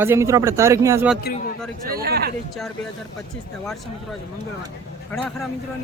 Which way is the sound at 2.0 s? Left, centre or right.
Right.